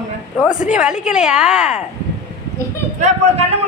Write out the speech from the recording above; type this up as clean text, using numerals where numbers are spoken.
ரோஷினி வலிக்கலையா? கண்ணு.